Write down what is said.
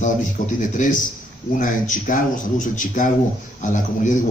De México tiene tres, una en Chicago, saludos en Chicago a la comunidad de